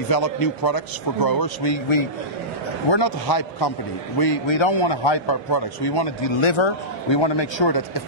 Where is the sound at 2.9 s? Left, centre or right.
Left.